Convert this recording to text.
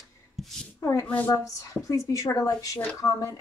All right, my loves, please be sure to like, share, comment,